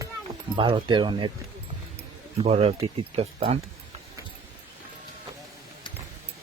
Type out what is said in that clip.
ভারতের অনেক বড় একটি তীর্থস্থান।